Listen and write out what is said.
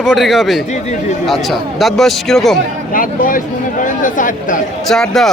বডির গাভি। জি জি জি জি। আচ্ছা, দাঁত বয়স কিরকম? দাঁত বয়স মনে করেন যে 4 দাঁত। 4 দাঁত।